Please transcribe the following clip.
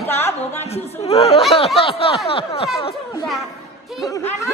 咋不敢去手？